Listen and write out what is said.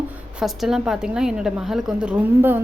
ஃபஸ்ட்டெல்லாம் பார்த்திங்கன்னா என்னோடய மகளுக்கு வந்து ரொம்ப வந்து.